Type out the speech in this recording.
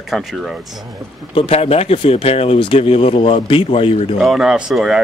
Country roads. But Pat McAfee apparently was giving you a little beat while you were doing it. Oh, no, absolutely.